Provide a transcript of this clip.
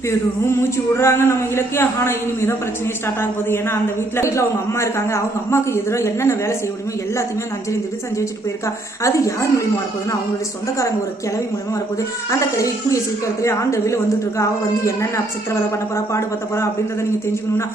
பெரும் மூச்சு விடுறாங்க நம்ம இலக்கியா. ஆனா இனிமேதான் பிரச்சனையே ஸ்டார்ட் ஆக போகுது. ஏன்னா அந்த வீட்டுல அவங்க அம்மா இருக்காங்க. அவங்க அம்மாக்கு எதிராக என்னென்ன வேலை செய்ய முடியுமோ எல்லாத்தையுமே அந்த அஞ்சலி வந்துட்டு செஞ்சு வச்சுட்டு போயிருக்கா. அது யார் மூலியமா வரப்போகுதுன்னா அவங்களுடைய சொந்தக்காரங்க ஒரு கிழவி மூலியமா வரப்போகுது. அந்த கிழவி கூடிய சீக்கிரத்திலே ஆண்ட வெளியில வந்துட்டு இருக்கா. அவ வந்து என்னென்ன சித்திரவதை பண்ண போறா, பாடுபத்த போறா அப்படின்றத நீங்க தெரிஞ்சுக்கணும்னா.